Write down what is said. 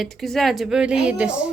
Evet, güzelce böyle yedir.